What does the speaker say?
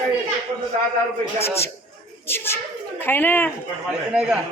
खाय ना. नाही का?